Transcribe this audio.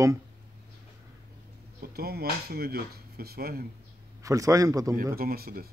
Потом Айсон идет, Volkswagen. Volkswagen потом, да? Потом Mercedes.